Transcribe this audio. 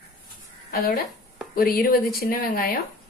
அதோட ஒரு 20 சின்ன வெங்காயம்.